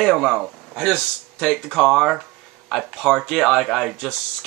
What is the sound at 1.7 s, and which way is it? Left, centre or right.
Speech, centre.